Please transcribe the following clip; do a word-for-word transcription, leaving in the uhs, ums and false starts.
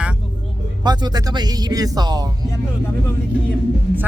เพราะชูแต่ต้องไป อี พี สอง อย่าเพิ่งกลับไปเบิ่งในคลิป ใช